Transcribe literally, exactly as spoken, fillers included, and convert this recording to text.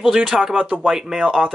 People do talk about the white male author.